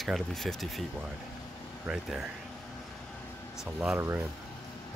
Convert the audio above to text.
It's got to be 50 feet wide, right there. It's a lot of room.